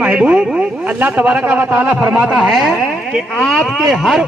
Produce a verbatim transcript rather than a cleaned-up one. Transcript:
महबूब, अल्लाह तबारक व तआला फरमाता है कि आपके हर।